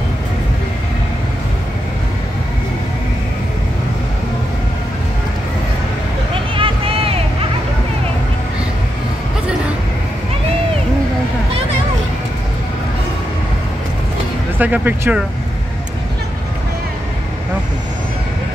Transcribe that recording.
Dali, ate! Aalis eh! Ito na. Dali! Okay. Let's take a picture. Okay.